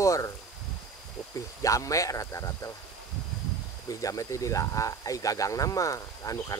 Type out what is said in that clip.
Upih jambe rata-rata lah. Upih jambe teh dilaa, ai gagangna mah anu.